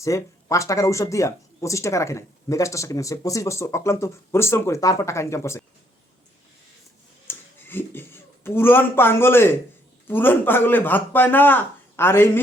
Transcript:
সে 5 টাকার ঔষধ দিয়া 25 টাকা রাখে নাই মেগাস্টার শাকিব খান। সে 25 বছর অক্লান্ত পরিশ্রম করে তারপর টাকা ইনকাম করছে। পুরান পাগলে ভাত পায় না, আর এই।